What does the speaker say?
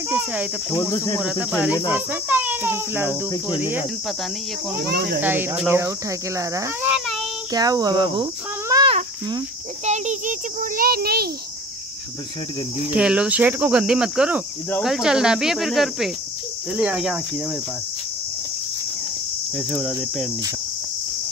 जैसे आई तब तो मौसम हो रहा था बारिश जैसा, लेकिन फिलहाल धूप हो रही है। पता नहीं ये कौन कौन से टायर वगैरह उठा के ला रहा है। क्या हुआ बाबू? मम्मा बोले नहीं। तो शर्ट गंदी। खेलो तो शर्ट को गंदी मत करो, कल चलना भी है फिर घर पे। चलिए आगे आकी है मेरे पास, ऐसे हो रहा है पैर नहीं।